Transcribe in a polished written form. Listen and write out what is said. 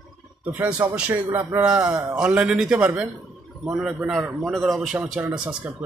তো ফ্রেন্ডস, অবশ্যই এগুলো আপনারা অনলাইনে নিতে পারবেন, মনে রাখবেন। আর মনে করে অবশ্যই আমার চ্যানেলটা সাবস্ক্রাইব করে।